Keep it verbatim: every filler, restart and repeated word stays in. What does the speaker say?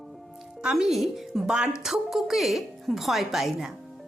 আমি বার্ধক্যকে ভয় পাই না।